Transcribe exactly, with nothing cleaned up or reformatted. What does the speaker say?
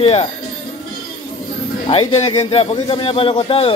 Ahí tenés que entrar. ¿Por qué caminar para los costados?